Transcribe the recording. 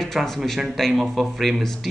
Transmission time of a frame is T.